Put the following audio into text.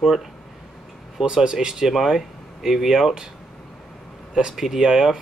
Port, full-size HDMI, AV out, SPDIF.